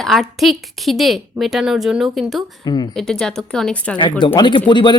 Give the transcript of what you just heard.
আর্থিক খিদে মেটানোর জন্যও কিন্তু এটা জাতককে অনেক স্ট্রাগল করতে। অনেকে পরিবারের।